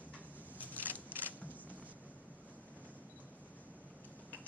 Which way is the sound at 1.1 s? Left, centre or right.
Right.